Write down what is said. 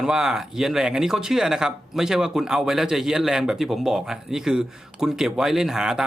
ว่าเฮี้ยนแรงอันนี้เขาเชื่อนะครับ ไม่ใช่ว่าคุณเอาไปแล้วจะเฮี้ยนแรงแบบที่ผมบอกฮะนี่คือคุณเก็บไว้เล่นหาตาม